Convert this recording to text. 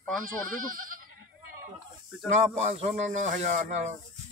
500 और दे दूं? ना 500 ना, ना 1000 ना।